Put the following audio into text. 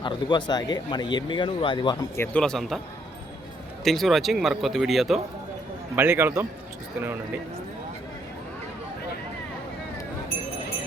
అరుదుగా సాగే మన ఎమ్మిగనూరు ఆదివారం ఎద్దుల సంత. Thanks for watching. మరొక కొత్త వీడియోతో మళ్ళీ కలుద్దాం. చూస్తూనే ఉండండి.